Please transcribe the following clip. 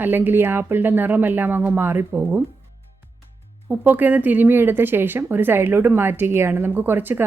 അല്ലെങ്കിൽ ഈ ആപ്പിളിന്റെ നിറമെല്ലാം അങ്ങ് മാറിപ്പോകും. ഉപ്പൊക്കെ ഒന്ന് തിരുമിയെടുത്ത ശേഷം ഒരു സൈഡിലോട്ട് മാറ്റുകയാണ്. നമുക്ക് കുറച്ച്